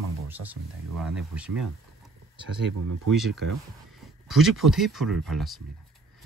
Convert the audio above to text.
방법을 썼습니다. 이 안에 보시면 자세히 보면 보이실까요? 부직포 테이프를 발랐습니다.